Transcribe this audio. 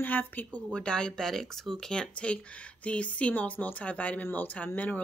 Have people who are diabetics who can't take the Sea Moss multivitamin, multimineral.